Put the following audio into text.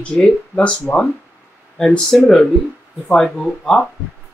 J plus 1. And similarly, if I go up,